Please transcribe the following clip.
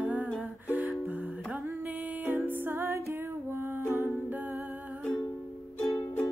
But on the inside you wonder.